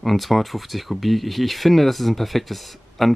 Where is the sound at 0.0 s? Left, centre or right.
Centre.